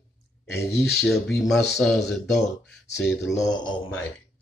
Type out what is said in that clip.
And ye shall be my sons and daughters, saith the Lord Almighty.